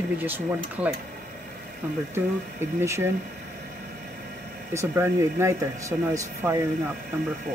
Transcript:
Be just one click. Number 2, ignition. It's a brand new igniter, so now it's firing up. Number 4.